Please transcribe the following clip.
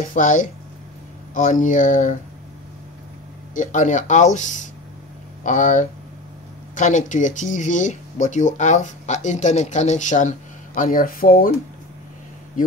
Wi-Fi on your house or connect to your TV, but you have an internet connection on your phone, you